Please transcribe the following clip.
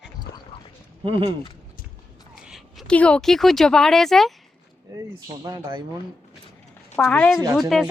কি গো, কি খুঁজছো পাহাড়ে এসে? এই সোনা ডায়মন্ড। পাহাড়ে ঘুরতে।